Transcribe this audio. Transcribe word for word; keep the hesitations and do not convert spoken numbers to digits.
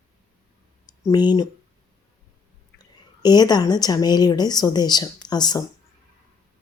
മീനു. ഏതാണ് ചമേലിയുടെ സ്വദേശം? അസം.